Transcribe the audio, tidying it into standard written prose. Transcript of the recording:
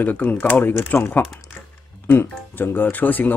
一个更高的一个状况。整个车型的。